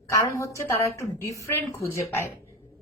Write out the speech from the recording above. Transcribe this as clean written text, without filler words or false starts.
কারণ হচ্ছে তারা একটু ডিফারেন্ট খুঁজে পায়।